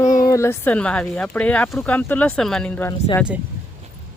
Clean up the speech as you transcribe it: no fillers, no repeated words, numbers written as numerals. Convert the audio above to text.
લસણમાં આવી આપણે, આપણું કામ તો લસણમાં નીંદવાનું છે આજે.